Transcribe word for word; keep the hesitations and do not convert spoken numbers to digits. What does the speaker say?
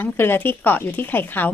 ำเกลือที่เกาะอยู่ที่ไข่ขาว